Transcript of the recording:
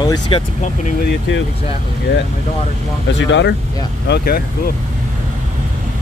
At least you got some company with you too. Exactly. Yeah. And my daughter's along. That's your daughter? Yeah. Okay, cool.